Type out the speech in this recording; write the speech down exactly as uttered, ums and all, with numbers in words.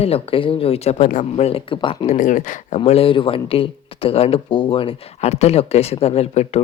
Location ചോദിച്ചപ്പോൾ നമ്മൾക്ക് പറഞ്ഞു, നമ്മൾ ഒരു വണ്ടി എടുത്തുകൊണ്ട് പോവുകയാണ്. അടുത്ത ലൊക്കേഷൻ എന്ന് പറഞ്ഞാൽ പെട്രോൾ.